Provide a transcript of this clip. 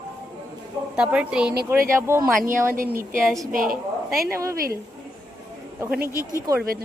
তারপরে ট্রেনে করে যাব, মানি আমাদের নিতে আসবে, তাই না বাবিল? ওখানে গিয়ে কি করবে তুমি?